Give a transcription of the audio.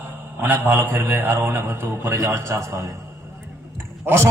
অনেক ভালো খেলবে আর অনেক হয়তো উপরে যাওয়ার চান্স পাবে।